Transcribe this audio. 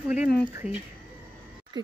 Vous les montrer.